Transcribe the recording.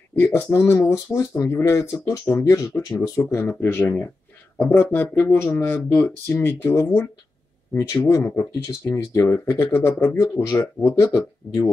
И основным его свойством является то, что он держит очень высокое напряжение. Обратное приложенное до 7 кВ ничего ему практически не сделает. Хотя когда пробьет уже вот этот диод,